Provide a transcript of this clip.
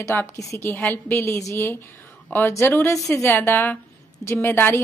तो आप किसी की हेल्प भी लीजिए और ज़रूरत से ज़्यादा जिम्मेदारी।